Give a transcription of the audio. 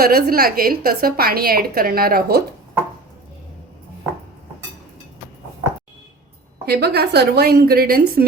गरज लागेल तसं पाणी ॲड करणार आहोत. हे बघा, सर्व इन्ग्रेडियंट्स.